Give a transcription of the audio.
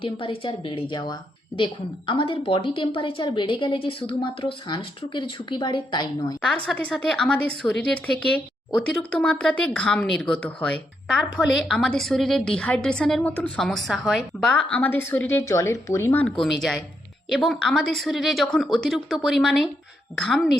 Temperature বেড়ে যাওয়া। দেখুন, আমাদের বডি টেম্পারেচার বেড়ে গেলে যে শুধুমাত্র সানস্ট্রোকের ঝুঁকি বাড়ে তাই নয়, তার সাথে সাথে আমাদের শরীরের থেকে অতিরিক্ত মাত্রাতে ঘাম নির্গত হয়। তার ফলে আমাদের শরীরে ডিহাইড্রেশনের মতন সমস্যা হয় বা আমাদের শরীরে জলের পরিমাণ কমে যায় এবং আমাদের শরীরে যখন অতিরিক্ত পরিমাণে ঘাম